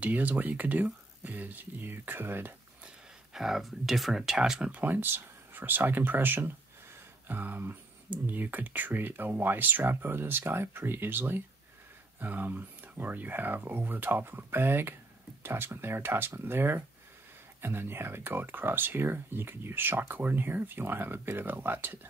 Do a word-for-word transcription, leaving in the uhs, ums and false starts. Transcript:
Ideas of what you could do is you could have different attachment points for side compression. Um, you could create a Y strap out of this guy pretty easily, um, where you have over the top of a bag, attachment there, attachment there, and then you have it go across here. You could use shock cord in here if you want to have a bit of a